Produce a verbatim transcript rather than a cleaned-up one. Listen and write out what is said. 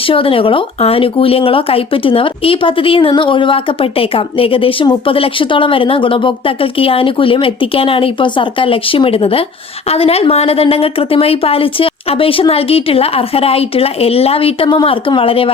പരിശോധനകളോ ആനുകൂല്യങ്ങളോ കൈപ്പറ്റുന്നവർ ഈ പദ്ധതിയിൽ നിന്ന് ഒഴിവാക്കപ്പെട്ടേക്കാം. ഏകദേശം മുപ്പത് ലക്ഷത്തോളം വരുന്ന ഗുണഭോക്താക്കൾക്ക് ഈ ആനുകൂല്യം എത്തിക്കാനാണ് ഇപ്പോൾ സർക്കാർ ലക്ഷ്യമിടുന്നത്. അതിനാൽ മാനദണ്ഡങ്ങൾ കൃത്യമായി പാലിച്ച് അപേക്ഷ നൽകിയിട്ടുള്ള അർഹരായിട്ടുള്ള എല്ലാ വീട്ടമ്മമാർക്കും വളരെ.